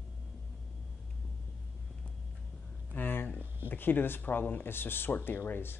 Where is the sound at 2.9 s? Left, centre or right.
Left.